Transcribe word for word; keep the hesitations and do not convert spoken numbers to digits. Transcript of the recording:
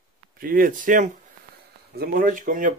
Привет всем! Заморочка у меня.